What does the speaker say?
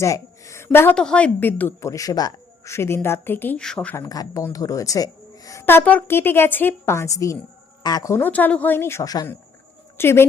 যায়, ব্যাহত হয় বিদ্যুৎ পরিষেবা। সেদিন রাত থেকেই শ্মশানঘাট বন্ধ রয়েছে। তারপর কেটে গেছে 5 দিন, এখনও চালু হয়নি শ্মশান। ত্রিবেণী।